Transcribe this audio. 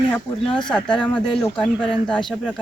ह्या पूर्ण साताऱ्यामध्ये लोकांपर्यंत अशा प्रकारे.